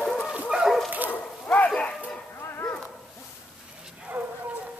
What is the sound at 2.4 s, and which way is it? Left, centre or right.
Bow-wow, left.